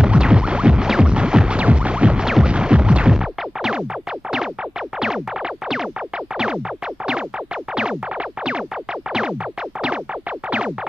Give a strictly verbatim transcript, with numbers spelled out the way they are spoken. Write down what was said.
(no speech)